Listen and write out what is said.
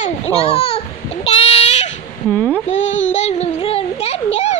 Oh.